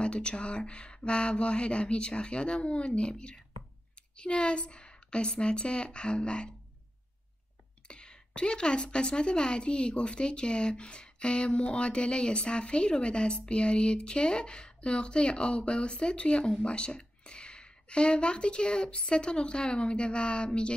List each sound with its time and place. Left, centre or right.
0.0 s speech: left
7.9 s a sound: left
8.4 s speech: left